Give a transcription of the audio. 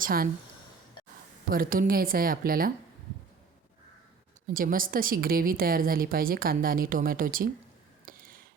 छान परतून घ्यायचा आहे आपल्याला, म्हणजे मस्त अशी ग्रेव्ही तयार झाली पाहिजे कांदा आणि टोमॅटोची.